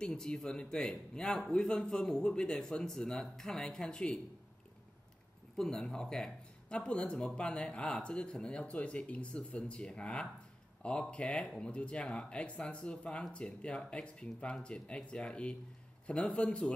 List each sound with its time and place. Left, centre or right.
0.0 s speech: centre
5.6 s speech: centre